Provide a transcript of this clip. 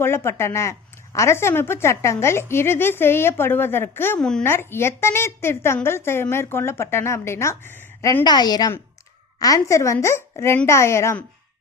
கொள்ளப்பட்டன? அரசமைப்பு சட்டங்கள் இறுதி செய்யப்படுவதற்கு முன்னர் எத்தனை திருத்தங்கள் மேற்கொள்ளப்பட்டன அப்படின்னா 2000. ஆன்சர் வந்து 2000.